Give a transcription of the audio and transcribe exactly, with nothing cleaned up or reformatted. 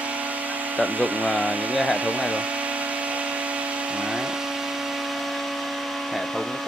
Tận dụng những cái hệ thống này rồi. Đấy. Hệ thống.